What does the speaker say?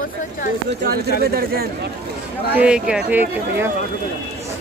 240 रुपये दर्जन। ठीक है, ठीक है भैया।